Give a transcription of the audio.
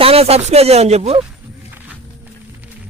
Channel subscribe చేయమని చెప్పు.